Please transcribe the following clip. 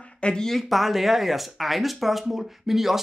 At I ikke bare lærer jeres egne spørgsmål, men I også